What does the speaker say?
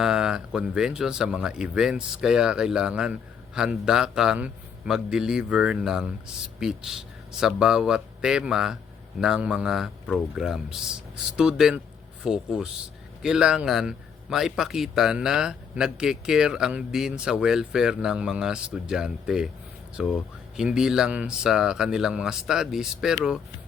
Convention, sa mga events. Kaya kailangan handa kang mag-deliver ng speech sa bawat tema ng mga programs. Student focus. Kailangan maipakita na nagke-care ang dean sa welfare ng mga estudyante. So, hindi lang sa kanilang mga studies, pero